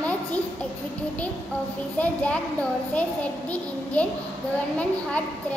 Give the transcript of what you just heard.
Chief Executive Officer Jack Dorsey said the Indian government had